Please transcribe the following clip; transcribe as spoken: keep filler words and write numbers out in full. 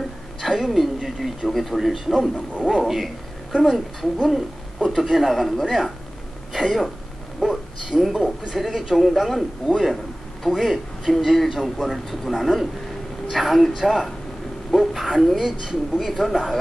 자유민주주의 쪽에 돌릴 수는 없는 거고. 예. 그러면 북은 어떻게 나가는 거냐? 개혁, 뭐 진보, 그 세력의 정당은 뭐예요? 그럼 북의 김정일 정권을 두둔하는 장차 뭐 반미 친북이 더 나아가.